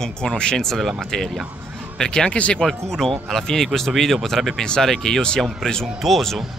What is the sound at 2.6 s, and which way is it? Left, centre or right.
Speech, centre.